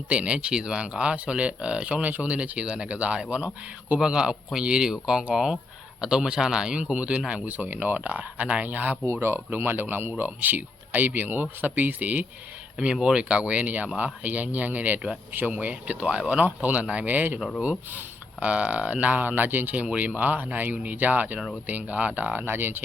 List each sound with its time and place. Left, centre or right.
0.1 s speech: centre
9.2 s speech: right
12.8 s speech: centre; by 22.8 s right